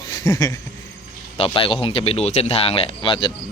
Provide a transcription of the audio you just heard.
ต่อไปก็คงจะไปดูเส้นทางแหละ ว่าจะ